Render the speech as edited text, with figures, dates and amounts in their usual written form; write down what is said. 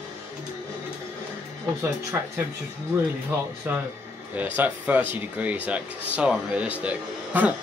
Also, the track temperature's really hot, so... Yeah, it's like 30 degrees, like so unrealistic.